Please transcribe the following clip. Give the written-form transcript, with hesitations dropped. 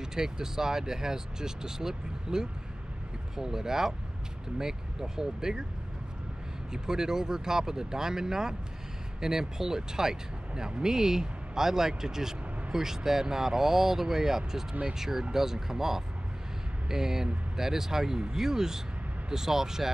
You take the side that has just a slip loop, you pull it out to make the hole bigger. You put it over top of the diamond knot and then pull it tight. Now me, I like to just push that knot all the way up just to make sure it doesn't come off. And that is how you use the SoftShad.